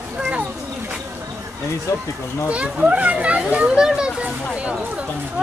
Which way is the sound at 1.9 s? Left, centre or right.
Left.